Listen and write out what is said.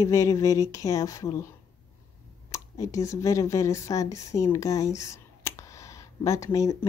Very, very careful. It is very, very sad scene, guys, but may